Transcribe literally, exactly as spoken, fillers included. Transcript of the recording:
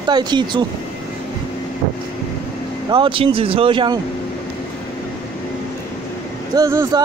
代替猪，然后亲子车厢，这是啥？